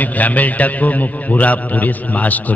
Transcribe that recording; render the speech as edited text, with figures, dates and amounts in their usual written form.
ଫ୍ୟାମିଲିଟାକୁ ମୁଁ ପୁରା ପୁରି ସ୍ମାଶ।